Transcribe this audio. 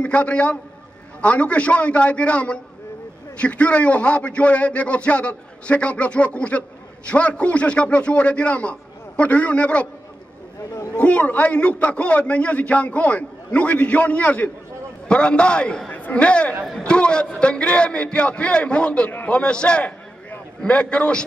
4 javë? A nuk e shohin këta Edi Ramën që këtyre ju hapën gjoja negociatat se kanë plotësuar kushtet? Çfarë kushtesh ka plotësuar Edi Rama për të hyrë në Evropë? Kur ai nuk takohet me njerëzit që ankohen, nuk i dëgjon njerëzit. Prandaj ne duhet të ngrihemi t'ia thyejmë hundët, po me se? Me grusht.